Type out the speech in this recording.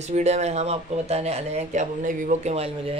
इस वीडियो में हम आपको बताने वाले हैं कि आप अपने वीवो के मोबाइल में जो है।